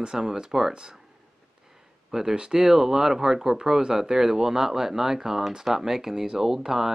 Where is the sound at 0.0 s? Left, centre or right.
Centre.